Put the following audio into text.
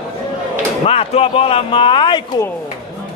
Matou a bola, Maicon.